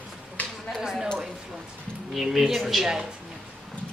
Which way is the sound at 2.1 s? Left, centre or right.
Centre.